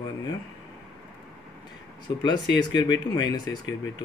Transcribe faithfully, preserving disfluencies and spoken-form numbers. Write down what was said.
பாருங்க. So plus a square by two minus a square by two.